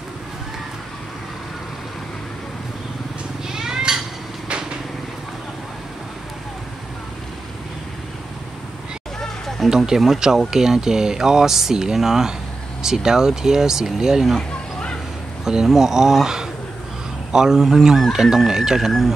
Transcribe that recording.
Ntoo ces muab tso ua ke no ces ob xim li no, xim dawb thiab xim liab li no. Qhov tias muaj ob lub hnub nyoog cov ntoo yom, ib co cov ntoo.